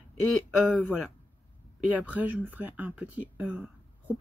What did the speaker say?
Et voilà. Et après, je me ferai un petit repas.